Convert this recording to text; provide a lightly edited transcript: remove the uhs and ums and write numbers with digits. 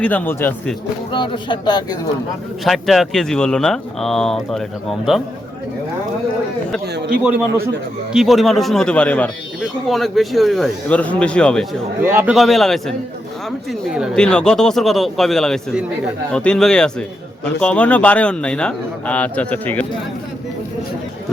কি দাম বলছে আজকে? 60 টাকা কেজি বলবো। 60 টাকা কেজি বললো না? ও, তাহলে এটা কম দাম। কি পরিমাণ রসুন হতে পারে এবার? খুব অনেক বেশি হবে ভাই। এবার রসুন বেশি হবে। আপনি কয় বিঘা লাগাইছেন? আমি 3 বিঘা লাগাই। 3 বিঘা। গত বছর কয় বিঘা লাগাইছেন? 3 বিঘা। ও, 3 বিঘাই আছে, মানে কম না বাড়েও নাই না? আচ্ছা আচ্ছা, ঠিক আছে।